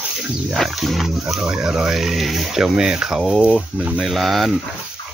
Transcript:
อยากกินอร่อยอร่อยเจ้าแม่เขาหนึ่งในล้าน